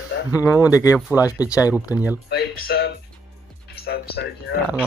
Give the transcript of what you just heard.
Nu, unde că e full HP, ce ai rupt în el? Păi s-a regenerat. Da, mă.